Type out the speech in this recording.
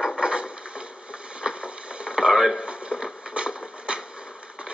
All right.